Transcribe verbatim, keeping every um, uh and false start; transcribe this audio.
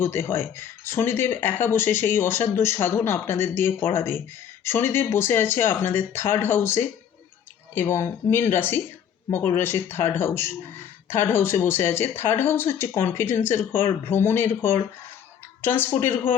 এগোতে হয়। শনিদেব একা বসে সেই অসাধ্য সাধন আপনাদের দিয়ে করাবে। শনিদেব বসে আছে আপনাদের থার্ড হাউসে এবং মীন রাশি, মকর রাশির third house, third হাউসে বসে আছে। থার্ড হাউস হচ্ছে কনফিডেন্সের ঘর, ভ্রমণের ঘর, ট্রান্সপোর্টের ঘর।